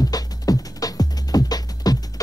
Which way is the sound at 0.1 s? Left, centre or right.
Left.